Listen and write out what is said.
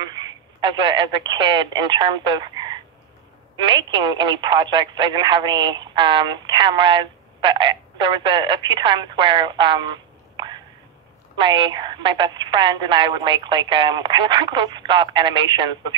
As a kid, in terms of making any projects, I didn't have any cameras, but there was a few times where my best friend and I would make like kind of like little stop animations with